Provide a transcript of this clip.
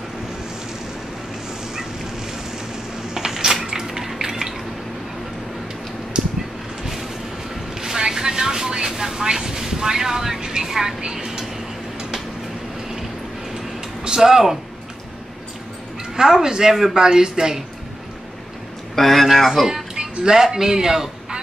But I could not believe that my Dollar Tree had these. So, how was everybody's day? Fine, I hope. Let me know.